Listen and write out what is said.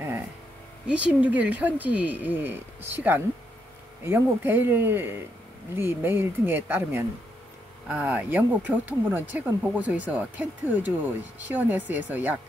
26일 현지 시간 영국 데일리 메일 등에 따르면 영국 교통부는 최근 보고서에서 켄트주 시어네스에서 약